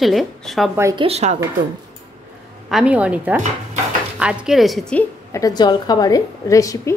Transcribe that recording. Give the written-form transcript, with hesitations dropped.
সবাইকে স্বাগত। আমি অনিতা। আজকের এসেছি একটা জলখাবারের রেসিপি।